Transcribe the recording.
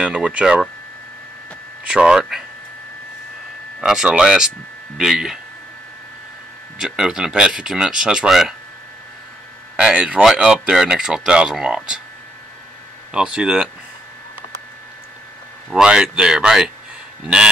Or whichever chart. That's our last big within the past 15 minutes. That's right. That is right up there next to 1,000 watts. Y'all see that? Right there, right?